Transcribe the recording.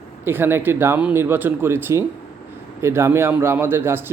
এখানে একটি ড্রাম নির্বাচন করেছি। এই ড্রামে আমরা আমাদের গাছটি।